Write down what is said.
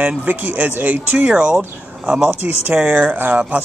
And Vicky is a 2-year-old Maltese Terrier,